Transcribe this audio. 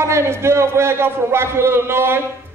My name is Daryl Gregg. I'm from Rockford, Illinois.